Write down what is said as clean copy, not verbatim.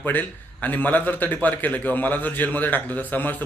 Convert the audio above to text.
पडेल आणि मला जर तडीपार केलं किंवा मला जर जेलमध्ये टाकलं तर समाज.